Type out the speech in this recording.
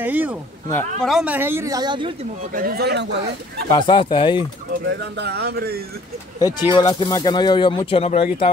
He ido. No. Por ahora me dejé ir allá de último porque de un solo me enjuagué. Pasaste ahí. Anda hambre, dice. Es chivo, lástima que no llovió mucho, no, pero aquí estaba.